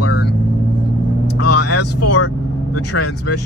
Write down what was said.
Learn. As for the transmission,